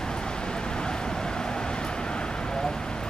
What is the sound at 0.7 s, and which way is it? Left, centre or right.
Vehicle, left.